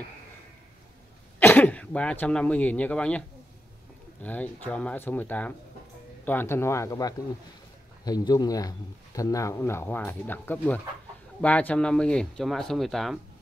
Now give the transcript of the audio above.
350.000 nha các bác nhé. Đấy, cho mã số 18. Toàn thân hoa, các bác cũng hình dung là thân nào cũng nở hoa thì đẳng cấp luôn. 350.000 cho mã số 18.